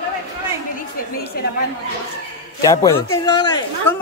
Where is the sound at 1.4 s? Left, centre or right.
Left.